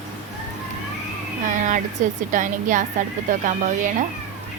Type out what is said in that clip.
അടച്ച് വെച്ചിട്ട് അതിന് ഗ്യാസ് അടുപ്പത്ത് വെക്കാൻ പോവുകയാണ്.